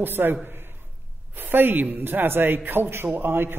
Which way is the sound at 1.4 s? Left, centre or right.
Right.